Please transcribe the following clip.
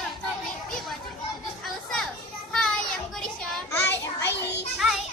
Topic, we want to introduce ourselves. Hi, I'm Gorisha. Hi, I'm Aini. Hi,